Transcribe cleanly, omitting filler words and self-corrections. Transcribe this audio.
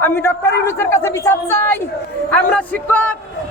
আমি ডক্টর ইউনূসের কাছে বিচার চাই। আমরা শিক্ষক।